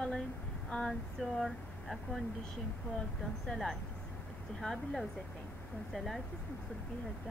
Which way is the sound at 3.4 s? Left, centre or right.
Centre.